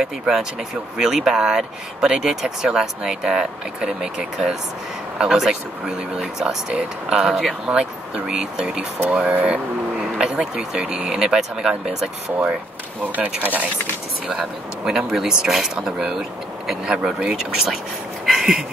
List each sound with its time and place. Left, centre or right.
0.0 s speech: centre
7.7 s speech: right
9.3 s speech: right
10.2 s speech: centre
13.0 s speech: right
14.9 s speech: centre
18.2 s a sound: centre